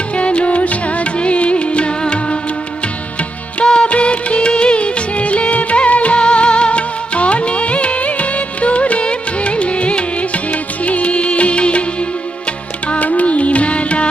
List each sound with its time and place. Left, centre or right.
0.2 s music: left
3.6 s music: left
12.9 s music: left